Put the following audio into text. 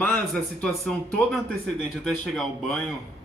Mas a situação toda antecedente até chegar ao banho.